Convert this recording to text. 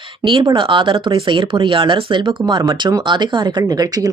நீர்வள ஆதாரத்துறை செயற்பொறியாளர் செல்வகுமார் மற்றும் அதிகாரிகள் நிகழ்ச்சியில்.